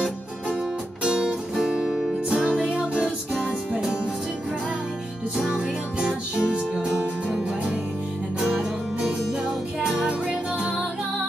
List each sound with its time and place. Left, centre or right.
1.0 s music: centre
2.6 s music: right
5.5 s music: centre
8.4 s music: centre